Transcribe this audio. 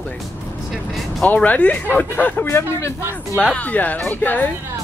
Already? We haven't even left yet. Okay.